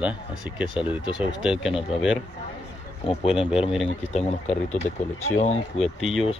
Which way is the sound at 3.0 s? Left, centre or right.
Left.